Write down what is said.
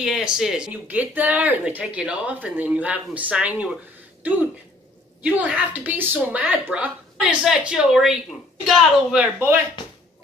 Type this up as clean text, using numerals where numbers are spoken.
is. You get there and they take it off and then you have them sign your... Dude, you don't have to be so mad, bruh. What is that you're eating? You got over there, boy?